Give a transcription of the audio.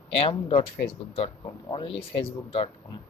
m.facebook.com, only facebook.com.